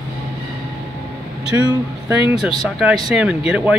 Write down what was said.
Two things of sockeye salmon. Get it while